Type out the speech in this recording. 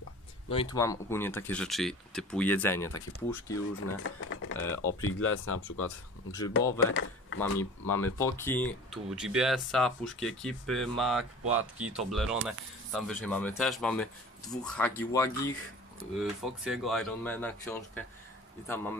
No i tu mam ogólnie takie rzeczy typu jedzenie, takie puszki różne, o Pringles na przykład grzybowe, mamy poki, tu GBS-a, puszki ekipy, Mac, płatki, Toblerone, tam wyżej mamy też, mamy dwóch Huggy Wuggich, Foxy'ego, Ironmana, książkę i tam mamy.